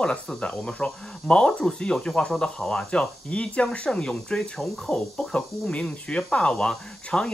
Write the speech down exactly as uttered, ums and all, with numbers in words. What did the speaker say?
了似的。我们说毛主席有句话说得好啊，叫宜将胜勇追穷寇，不可沽名学霸王。常言。